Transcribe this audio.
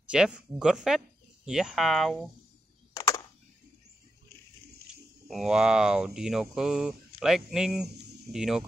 Jeff Gorvette. Yahoo. Wow, Dino ke Lightning, Dino.